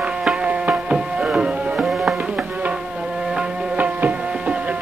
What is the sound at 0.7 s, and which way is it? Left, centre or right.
Music, centre.